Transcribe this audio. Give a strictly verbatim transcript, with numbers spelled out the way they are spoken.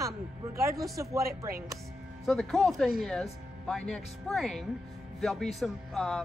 Regardless of what it brings. So the cool thing is, by next spring, there'll be some uh,